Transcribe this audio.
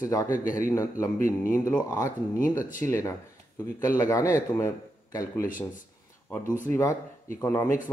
से जाके गहरी लंबी नींद लो। आज नींद अच्छी लेना, क्योंकि कल लगाने हैं तुम्हें कैलकुलेशंस। और दूसरी बात, इकोनॉमिक्स।